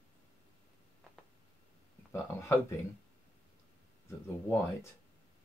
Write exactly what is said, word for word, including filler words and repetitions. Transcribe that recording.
But I'm hoping that the white